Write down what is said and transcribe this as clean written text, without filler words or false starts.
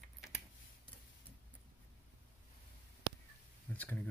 That's going to go.